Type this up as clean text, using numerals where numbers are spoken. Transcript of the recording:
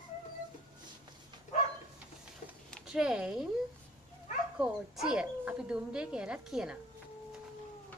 Train, කෝච්චිය. අපි දුම්රිය කියලත් කියනවා.